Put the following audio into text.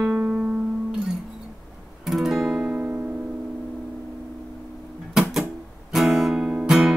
(no speech)